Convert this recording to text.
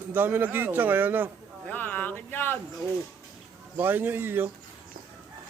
Ang dami nag-iitsa ngayon, no? Ayan, akin yan. Oh. Baka yun yung iyo.